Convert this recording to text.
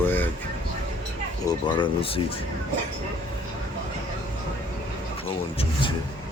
প্রয়াগ ও বারাণসীর ভ্রমণ চলছে।